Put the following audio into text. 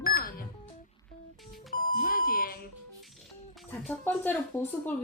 자, 첫 번째로 보습을